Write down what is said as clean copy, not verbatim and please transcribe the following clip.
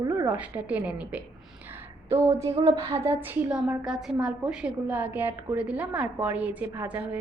রসটা টেনে নিবে। তো যেগুলো ভাজা ছিল আমার কাছে মালপো সেগুলো আগে অ্যাড করে দিলাম, আর পরে এই যে ভাজা হয়ে।